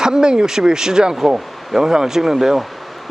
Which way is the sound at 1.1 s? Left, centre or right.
Centre.